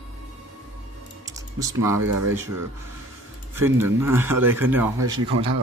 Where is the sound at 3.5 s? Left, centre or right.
Centre.